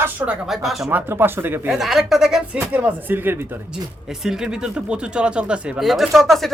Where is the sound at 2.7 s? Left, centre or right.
Centre.